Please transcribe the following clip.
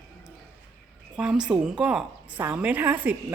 ความสูงก็3เมตร50